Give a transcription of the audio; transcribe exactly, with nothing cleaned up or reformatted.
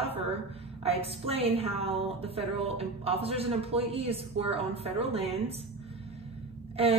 I explain how the federal officers and employees were on federal lands. And